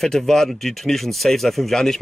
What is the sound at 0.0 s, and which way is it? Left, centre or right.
Speech, centre.